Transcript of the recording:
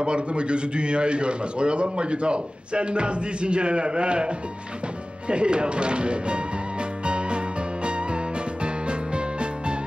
Vardı mı gözü dünyayı görmez. Oyalanma, git al. Sen de az değilsin Celal abi he. Hey Allah'ım ya.